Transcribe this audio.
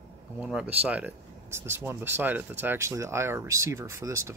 and one right beside it. It's this one beside it that's actually the IR receiver for this device.